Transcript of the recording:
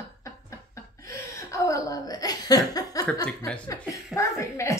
Oh, I love it. Cryptic message. Perfect message.